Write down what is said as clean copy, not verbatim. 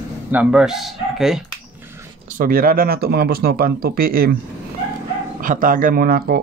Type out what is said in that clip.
Numbers. Okay? So birada na to mga boss no, pan 2 PM. Hatagan mo na ako.